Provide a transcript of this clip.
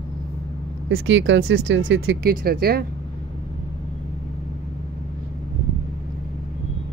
इसकी consistency thick रचे।